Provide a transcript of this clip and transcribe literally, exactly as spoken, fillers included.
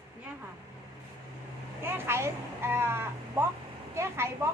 เนี่ยค่ะ แก้ไขเอ่อบล็อก แก้ไขบล็อก